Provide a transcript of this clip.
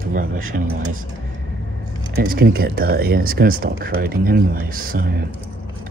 Rubbish anyways. And it's going to get dirty and it's going to start corroding anyway, so.